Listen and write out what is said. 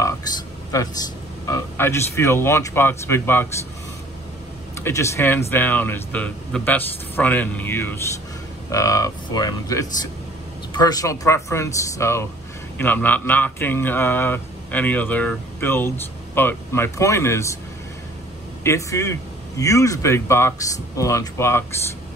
Box. That's I just feel Launchbox, Big Box, it just hands down is the best front end use for him. It's personal preference, so you know, I'm not knocking any other builds, but my point is, if you use Big Box, Launchbox,